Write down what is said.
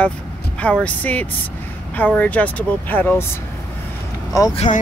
Power seats, power adjustable pedals, all kinds.